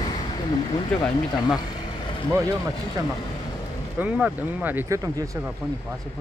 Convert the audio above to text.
이거는 문제가 아닙니다. 막 뭐 여기 막 진짜 막 엉망 이 교통 질서가 보니까 와서.